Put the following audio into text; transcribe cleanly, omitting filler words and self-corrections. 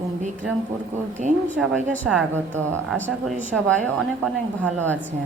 Bikrampur cooking সবাইকে স্বাগত। আশা করি সবাই অনেক অনেক ভালো আছেন।